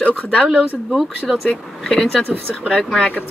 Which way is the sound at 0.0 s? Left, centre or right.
Left.